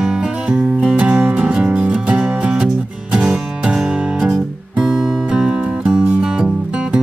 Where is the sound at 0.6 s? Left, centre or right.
Right; by 4.3 s centre.